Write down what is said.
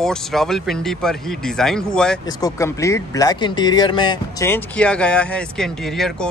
Force Rawalpindi पर ही design हुआ है। इसको complete black interior में चेंज किया गया है इसके इंटीरियर को।